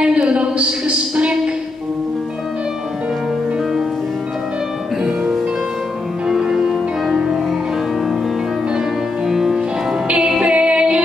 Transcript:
Eindeloos gesprek. Ik ben je.